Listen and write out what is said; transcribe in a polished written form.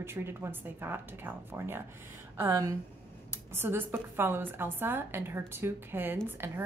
Treated once they got to California. So this book follows Elsa and her two kids and her